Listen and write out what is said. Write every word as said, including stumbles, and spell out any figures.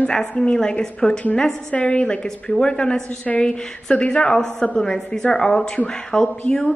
Asking me like, is protein necessary? Like, is pre-workout necessary? So these are all supplements. These are all to help you.